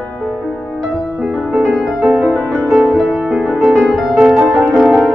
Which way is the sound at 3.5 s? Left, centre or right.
Centre.